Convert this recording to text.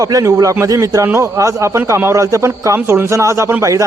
आपल्या न्यू ब्लॉकमध्ये. मित्रांनो, आज आपण कामावर आलते, पण काम सोडून सण आज आपण बाहेर.